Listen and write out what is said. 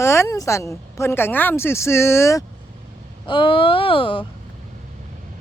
นซั่นเพิ่นก็งามซื่อๆ เออ